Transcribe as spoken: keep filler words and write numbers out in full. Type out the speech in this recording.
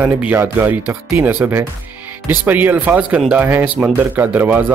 यादगारी तख्ती नस्ब है, जिस पर ये अल्फाज कंदा हैं। इस मंदिर का दरवाज़ा।